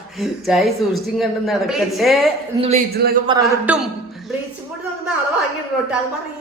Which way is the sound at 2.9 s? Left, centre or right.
Right.